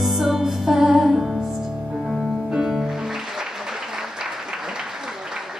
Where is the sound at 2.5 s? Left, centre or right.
Centre.